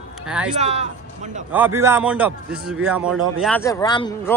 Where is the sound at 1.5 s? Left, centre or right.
Centre.